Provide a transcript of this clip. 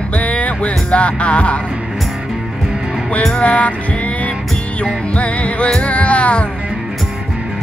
Man, well, I can't be your man. Well, I.